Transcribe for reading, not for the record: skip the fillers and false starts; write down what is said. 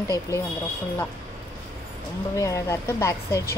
டைப்லேயே வந்துடும் ஃபுல்லாக. ரொம்பவே அழகாக இருக்குது. Back side.